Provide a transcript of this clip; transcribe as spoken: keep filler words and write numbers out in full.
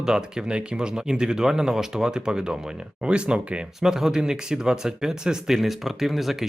Додатків, на які можна індивідуально налаштувати повідомлення. Висновки. Смарт-годинник C двадцять п'ять – це стильний спортивний.